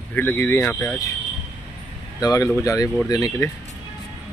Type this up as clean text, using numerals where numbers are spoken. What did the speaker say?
भीड़ लगी हुई है यहाँ पे आज, दवा के लोग जा रहे हैं वोट देने के लिए।